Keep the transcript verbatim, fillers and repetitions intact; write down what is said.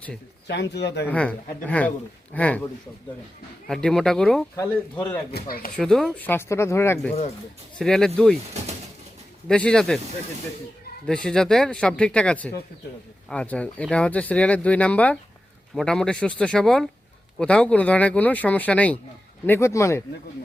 চামচুচা দেখেন। হ্যাঁ, হ্যাঁ, হাড্ডি মোটা গরু। হ্যাঁ। বডি সব দেখেন। হাড্ডি মোটা গরু। খালি ধরে রাখবে খাওয়াটা। শুধু স্বাস্থ্যটা ধরে রাখবে। ধরে রাখবে। সিরিয়ালের দুই, দেশি জাতের। দেশি, দেশি। দেশি জাতের, সব ঠিকঠাক আছে। সব ঠিকঠাক আছে। আচ্ছা, এটা হচ্ছে সিরিয়ালের দুই নাম্বার, মোটামুটি সুস্থ সবল, কোথাও কোনো ধরনের কোনো সমস্যা নেই, নিখুঁত মানের। নিখুঁত।